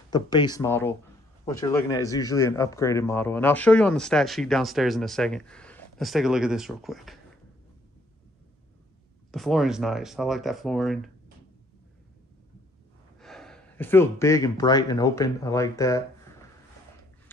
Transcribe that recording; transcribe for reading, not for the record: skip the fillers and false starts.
The base model. What you're looking at is usually an upgraded model. And I'll show you on the stat sheet downstairs in a second. Let's take a look at this real quick. The flooring is nice. I like that flooring. It feels big and bright and open. I like that.